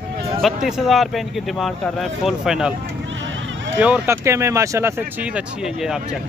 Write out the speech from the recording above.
32,000 रुपये इनकी डिमांड कर रहे हैं, full final. Pure कक्के में माशाल्लाह से चीज़ अच्छी है ये, आप चेक।